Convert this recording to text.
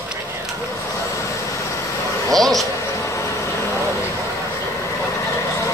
Los.